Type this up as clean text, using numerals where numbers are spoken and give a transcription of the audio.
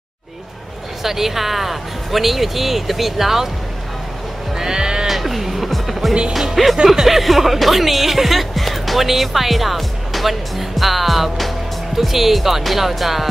สวัสดีค่ะ วันนี้อยู่ที่ The Beat Lounge วันนี้ไฟดับวัน ทุกทีก่อนที่เราจะ